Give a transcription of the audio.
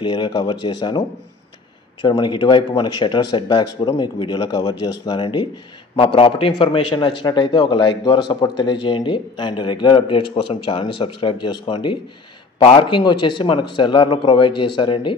క్లియర్గా కవర్ చేశాను. చూడండి, మనకి ఇటువైపు మనకి shutter set backs కూడా మీకు వీడియోలో కవర్ చేస్తున్నానండి. మా ప్రాపర్టీ ఇన్ఫర్మేషన్ నచ్చినట్టయితే ఒక లైక్ ద్వారా సపోర్ట్ తెలియజేయండి. And regular updates కోసం ఛానల్ని సబ్స్క్రైబ్ చేసుకోండి. పార్కింగ్ వచ్చేసి మనకు సెల్లార్లో ప్రొవైడ్ చేశారండి.